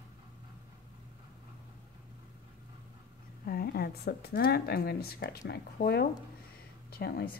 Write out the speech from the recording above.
I add slip to that. I'm going to scratch my coil gently.